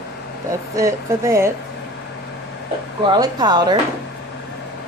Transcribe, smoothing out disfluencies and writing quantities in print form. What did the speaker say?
That's it for that. Garlic powder.